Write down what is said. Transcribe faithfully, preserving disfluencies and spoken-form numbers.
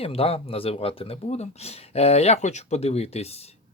Да, називати не будемо. Е, я хочу подивитись.